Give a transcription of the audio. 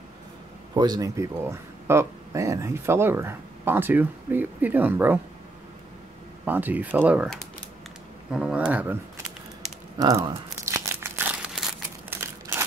Poisoning people. Oh, man, he fell over. Bontu, what are you doing, bro? Bontu, you fell over. I don't know when that happened. I don't know.